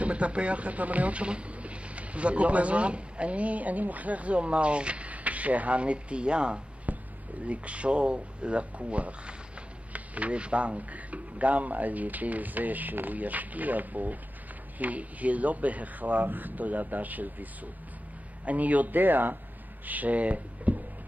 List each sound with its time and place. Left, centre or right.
0.0 s speech: right
6.9 s a sound: right
7.4 s speech: right
19.9 s speech: right